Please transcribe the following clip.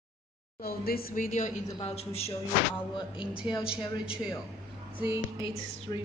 Hello, this video is about to show you our Intel Cherry Trail Z83.